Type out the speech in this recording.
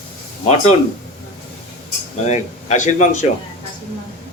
Mutton মানে খাসির মাংস। হ্যাঁ, খাসির মাংস।